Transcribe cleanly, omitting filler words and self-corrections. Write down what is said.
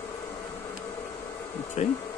Okay.